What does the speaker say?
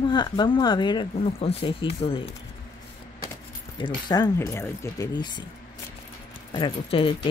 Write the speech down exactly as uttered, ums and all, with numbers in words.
Vamos a, vamos a ver algunos consejitos de, de los ángeles, a ver qué te dicen, para que ustedes tengan.